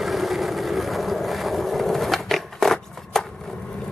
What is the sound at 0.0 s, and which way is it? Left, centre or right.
Vehicle, centre.